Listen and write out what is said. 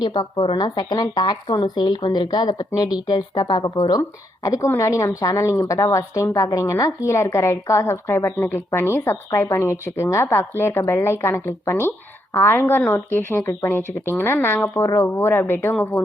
பார்க்க போகிறோம்னா, second hand tractor ஒன்று சேலுக்கு வந்திருக்கு. அதை பற்றின டீட்டெயில்ஸ் தான் பார்க்க போகிறோம். அதுக்கு முன்னாடி நம்ம சேனல் நீங்கள் இப்போ தான் ஃபஸ்ட் டைம் பார்க்குறீங்கன்னா, கீழே இருக்க red colour subscribe பட்டனை கிளிக் பண்ணி சப்ஸ்கிரைப் பண்ணி வச்சுக்கோங்க. பக்கத்துலேயே இருக்க பெல் ஐக்கானை கிளிக் பண்ணி ஆளுங்கிற நோட்டிஃபிகேஷனை கிளிக் பண்ணி வச்சுக்கிட்டிங்கன்னா, நாங்கள் போடுற ஒவ்வொரு அப்டேட்டும் உங்கள் ஃபோன்.